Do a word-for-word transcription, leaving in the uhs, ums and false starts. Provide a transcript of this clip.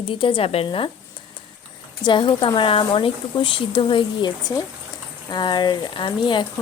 দিতে যাবেন না। যাই হোক, আমার আম অনেকটুকু সিদ্ধ হয়ে গিয়েছে। আর আমি এখন।